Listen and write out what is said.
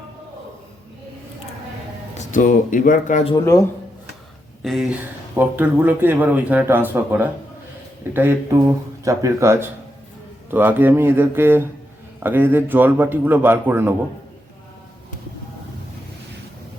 তো এবার কাজ হলো এই ককটেলগুলোকে এবার ওইখানে ট্রান্সফার করা, এটাই একটু চাপের কাজ। তো আগে আমি এদের জল বাটিগুলো বার করে নেবো।